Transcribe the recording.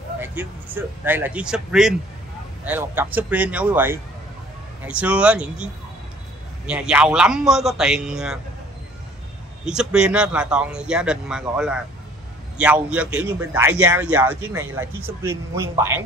Đây là chiếc Supreme, đây là một cặp Supreme nha quý vị. Ngày xưa những chiếc nhà giàu lắm mới có tiền đi Supreme á, là toàn gia đình mà gọi là giàu kiểu như bên đại gia. Bây giờ chiếc này là chiếc Supreme nguyên bản.